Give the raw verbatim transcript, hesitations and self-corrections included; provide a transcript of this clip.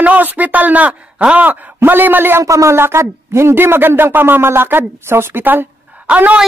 Ano hospital na ah, mali-mali ang pamamalakad, hindi magandang pamamalakad sa hospital? Ano?